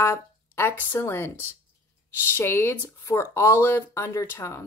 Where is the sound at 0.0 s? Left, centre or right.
Left.